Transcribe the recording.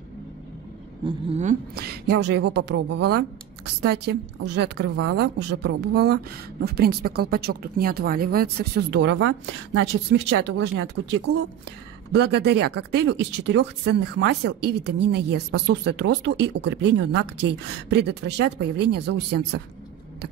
Угу. Я уже его попробовала. Кстати, уже открывала, уже пробовала. Ну, в принципе, колпачок тут не отваливается, все здорово. Значит, смягчает, увлажняет кутикулу. Благодаря коктейлю из 4 ценных масел и витамина Е способствует росту и укреплению ногтей, предотвращает появление заусенцев.